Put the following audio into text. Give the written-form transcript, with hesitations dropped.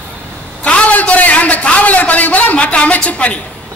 காவல்துறை அந்த காவலர் பதவி போல மற்ற அமைச்சு பணி.